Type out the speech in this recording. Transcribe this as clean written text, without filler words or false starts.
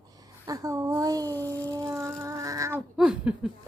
โอ้ย